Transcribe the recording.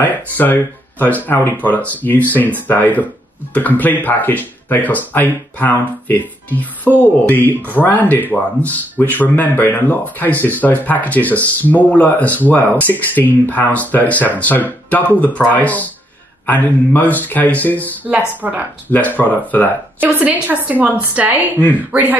Right, so those Aldi products you've seen today, the complete package, they cost £8.54. The branded ones, which remember, in a lot of cases, those packages are smaller as well, £16.37. So double the price, and in most cases, less product. Less product for that. It was an interesting one today. Really hope